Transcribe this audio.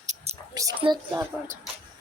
Bisikletler vardı.